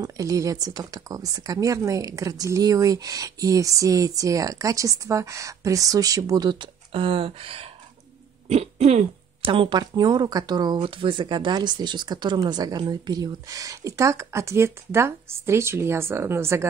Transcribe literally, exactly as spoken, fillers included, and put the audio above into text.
Лилия цветок такой высокомерный, горделивый, и все эти качества присущи будут э, тому партнеру, которого вот вы загадали, встречу с которым на загаданный период. Итак, ответ «да», встречу ли я загаданный.